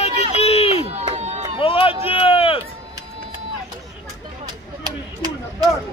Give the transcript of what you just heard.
Беги! Молодец!